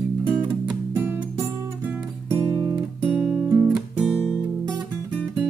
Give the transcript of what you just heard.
(no speech)